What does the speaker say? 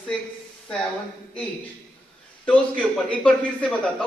6 7 8। Toes के ऊपर एक बार फिर से बताता हूं।